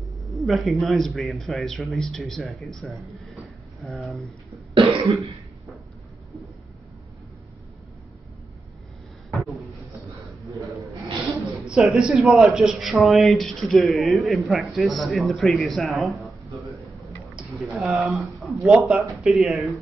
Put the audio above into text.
Recognisably in phase for at least two circuits there. So this is what I've just tried to do in practice in the previous hour. What that video